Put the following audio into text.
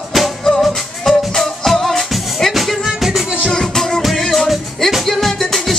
Oh, oh, oh, oh, oh. If you like it, then you should've put a ring on it. If you like it, then you